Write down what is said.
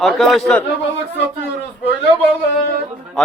Arkadaşlar Böyle balık satıyoruz, böyle balık.